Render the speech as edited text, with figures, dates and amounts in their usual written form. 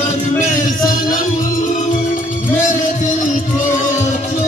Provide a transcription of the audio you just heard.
में सनम मेरे दिल को।